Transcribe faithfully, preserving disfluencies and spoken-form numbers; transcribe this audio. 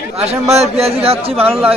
কাশেম ভাইয়ের পেঁয়াজি খাচ্ছি, ভালো লাগে।